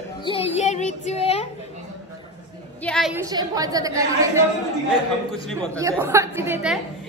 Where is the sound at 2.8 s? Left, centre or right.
Centre.